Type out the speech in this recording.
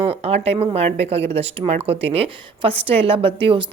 ಆ ಟೈಮಿಗೆ ಮಾಡಬೇಕಾಗಿರೋದಷ್ಟು ಮಾಡ್ಕೋತೀನಿ. ಫಸ್ಟೇ ಎಲ್ಲ ಬತ್ತಿ.